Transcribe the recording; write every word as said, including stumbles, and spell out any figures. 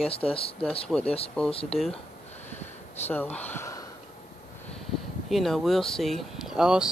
Guess that's, that's what they're supposed to do. So, you know, we'll see. Also,